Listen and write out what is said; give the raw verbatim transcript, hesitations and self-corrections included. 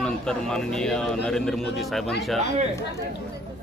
नंतर माननीय नरेंद्र मोदी साहेबांच्या.